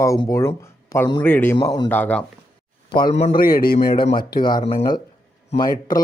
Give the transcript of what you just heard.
ആകുമ്പോഴും pulmonary oedema ഉണ്ടാകാം. Pulmonary എഡീമയുടെ മറ്റ് കാരണങ്ങൾ മൈട്രൽ